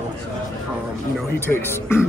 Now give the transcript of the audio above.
You know, he takes